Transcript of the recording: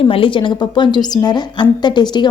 మళ్ళీ శనగపప్పు అని చూస్తున్నారా? అంత టేస్టీగా.